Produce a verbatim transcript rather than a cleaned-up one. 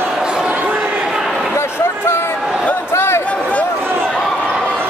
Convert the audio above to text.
You got short time. Hold tight.